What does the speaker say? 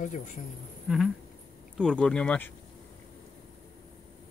Ez gyorsan. Turgornyomás.